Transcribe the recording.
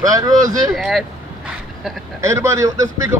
Right, Rosie? Yes. Anybody, let's pick up.